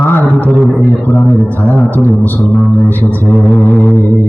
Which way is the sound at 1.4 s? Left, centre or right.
Left.